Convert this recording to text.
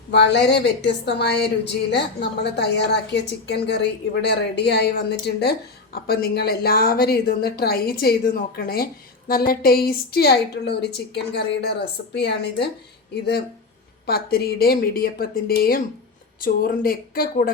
വളരെ വ്യത്യസ്തമായ രുചിയിൽ നമ്മൾ തയ്യാറാക്കിയ ചിക്കൻ കറി ഇവിടെ റെഡിയായി വന്നിട്ടുണ്ട്. അപ്പം നിങ്ങളെല്ലാവരും ഇതൊന്ന് ട്രൈ ചെയ്ത് നോക്കണേ. നല്ല ടേസ്റ്റി ആയിട്ടുള്ള ഒരു ചിക്കൻ കറിയുടെ റെസിപ്പിയാണിത്. ഇത് പത്തിരിയുടെയും ഇടിയപ്പത്തിന്റെയും ചോറിന്റെ ഒക്കെ കൂടെ.